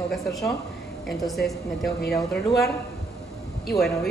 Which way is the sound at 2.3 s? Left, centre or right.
Left.